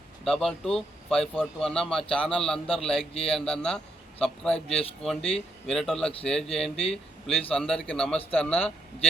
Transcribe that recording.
22542 అన్న. మా ఛానల్ అందరు లైక్ చేయండి అన్న, సబ్స్క్రైబ్ చేసుకోండి, వేరేటోళ్ళకి షేర్ చేయండి ప్లీజ్. అందరికీ నమస్తే అన్న. జై.